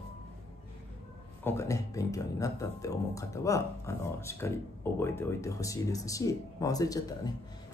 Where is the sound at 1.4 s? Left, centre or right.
Centre.